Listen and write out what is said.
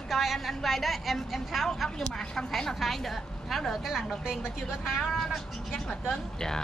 Coi anh quay đó, em tháo ốc nhưng mà không thể nào tháo được. Cái lần đầu tiên ta chưa có tháo nó rất là cứng. Dạ.